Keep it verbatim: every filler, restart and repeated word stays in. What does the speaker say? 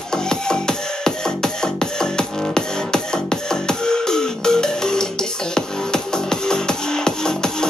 Disco.